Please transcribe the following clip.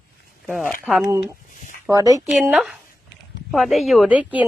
ก็ทำ พอได้กินเนาะ พอได้อยู่ได้กิน